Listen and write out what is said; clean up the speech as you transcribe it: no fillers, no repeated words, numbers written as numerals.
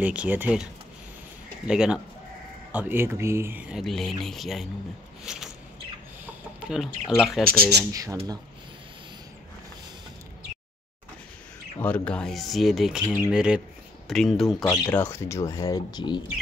ले किए थे, लेकिन अब एक भी एग ले नहीं किया इन्होंने। चलो अल्लाह खैर करेगा इंशाअल्लाह। और गाइस ये देखें मेरे परिंदों का दरख्त जो है जी।